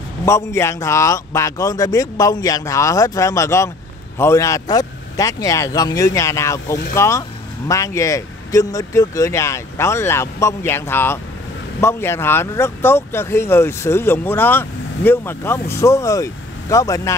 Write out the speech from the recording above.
Bông vạn thọ, bà con ta biết bông vạn thọ hết phải không bà con? Hồi nào Tết các nhà gần như nhà nào cũng có mang về trưng ở trước cửa nhà, đó là bông vạn thọ. Bông vạn thọ nó rất tốt cho khi người sử dụng của nó, nhưng mà có một số người có bệnh này.